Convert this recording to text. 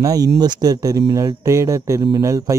Investor terminal, trader terminal, 5.